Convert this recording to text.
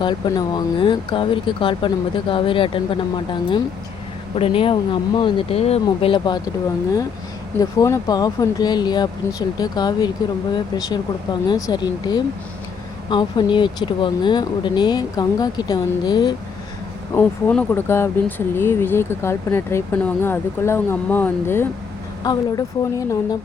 கால் பண்ணுவாங்க. காவேரிக்கு கால் பண்ணும்போது காவேரி அட்டன் பண்ண மாட்டாங்க. உடனே அவங்க அம்மா வந்துட்டு மொபைலை பார்த்துடுவாங்க. இந்த ஃபோனை இப்போ ஆஃப் பண்ணுறியா இல்லையா அப்படின்னு சொல்லிட்டு காவேரிக்கு ரொம்பவே ப்ரெஷர் கொடுப்பாங்க. சரின்ட்டு ஆஃப் பண்ணி வச்சுடுவாங்க. உடனே கங்கா கிட்ட வந்து உன் ஃபோனை கொடுக்கா அப்படின்னு சொல்லி விஜய்க்கு கால் பண்ண ட்ரை பண்ணுவாங்க. அதுக்குள்ளே அவங்க அம்மா வந்து அவளோட ஃபோனையும் நான் தான்.